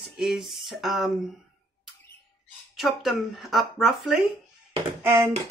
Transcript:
Is chop them up roughly and